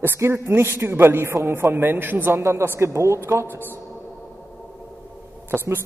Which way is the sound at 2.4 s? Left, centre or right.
Right.